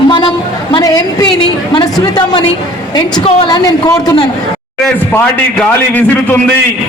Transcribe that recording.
మనం మన ఎంపీని, మన సునీతమ్మని ఎంచుకోవాలని నేను కోరుతున్నాను. కాంగ్రెస్ పార్టీ గాలి విసురుతుంది.